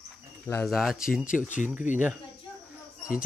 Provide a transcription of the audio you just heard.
Là giá 9,9 triệu quý vị nhé. 9.